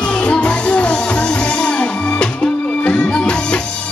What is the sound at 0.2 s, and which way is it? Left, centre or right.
Music, left.